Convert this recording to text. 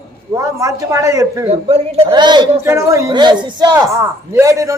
ఓ మంచి మాట చెప్పిండు. అరే, శిష్య, నేటి.